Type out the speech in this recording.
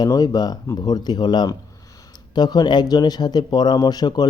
কেনই বা ভর্তি হলাম। তখন একজনের সাথে পরামর্শ করলাম।